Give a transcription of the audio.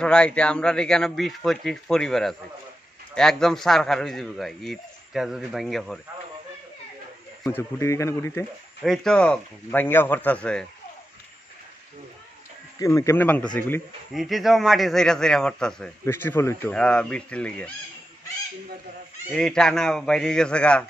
রাইতে আমরা এখানে 20-25 পরিবার আছে, একদম সারখার হয়ে যাবে গা ইটটা যদি ভাঙ্গা পড়ে। খুঁটির এখানে খুঁটিতে? এই তো ভাঙ্গা পড়তাছে। কেমনে ভাঙতেছে এগুলি? ইটি তো মাটি চাইরা চাইরা পড়তাছে। বৃষ্টির ফল হইতো? হ্যাঁ, বৃষ্টির লেগে এই টানা বাইরে গেছে গা।